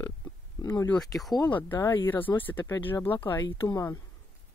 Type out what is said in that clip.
ну, легкий холод, да, и разносит опять же облака и туман.